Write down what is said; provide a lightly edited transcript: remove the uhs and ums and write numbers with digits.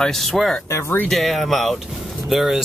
I swear, every day I'm out, there is